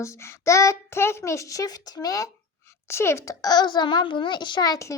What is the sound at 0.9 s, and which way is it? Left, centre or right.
Speech, left.